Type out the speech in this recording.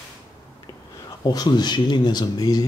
Also, the ceiling is amazing.